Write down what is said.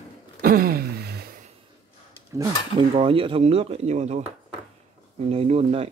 Mình có nhựa thông nước ấy, nhưng mà thôi mình lấy luôn đây.